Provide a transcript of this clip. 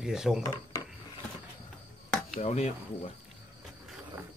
จะส่งครับ แต่เอาเนี่ยถูกอ่ะ